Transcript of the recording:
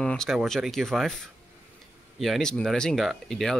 Skywatcher EQ5. Ya ini sebenarnya sih nggak ideal.